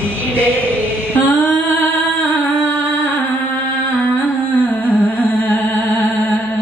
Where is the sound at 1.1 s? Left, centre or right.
Left.